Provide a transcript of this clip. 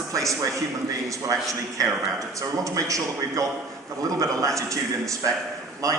The place where human beings will actually care about it. So we want to make sure that we've got a little bit of latitude in the spec. 9